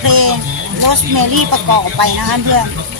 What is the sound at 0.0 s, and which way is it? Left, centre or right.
Music, right.